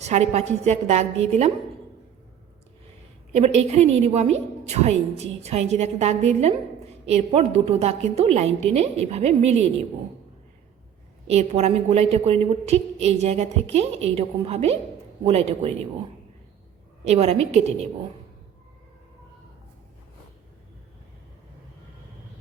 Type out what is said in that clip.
5.5 ইঞ্চিতে একটা দাগ দিয়ে দিলাম। এবার এইখানে নিয়ে নেব আমি 6 ইঞ্চি, 6 ইঞ্চিতে একটা দাগ দিয়ে দিলাম। এরপর দুটো দাগ কিন্তু লাইন টেনে এভাবে মিলিয়ে নেব। এরপর আমি গোলাইটা করে নেব ঠিক এই জায়গা থেকে এইরকমভাবে গোলাইটা করে নেব। এবার আমি কেটে নেব।